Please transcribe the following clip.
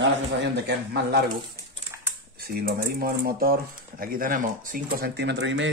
Da la sensación de que es más largo. Si lo medimos el motor, aquí tenemos 5 centímetros y medio.